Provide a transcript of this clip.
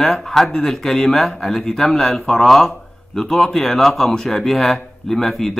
حدد الكلمة التي تملأ الفراغ لتعطي علاقة مشابهة لما في.